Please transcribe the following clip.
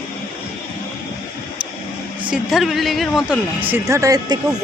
সিদ্ধার বিল্ডিংয়ের মতন না, সিদ্ধাটা এর থেকেও।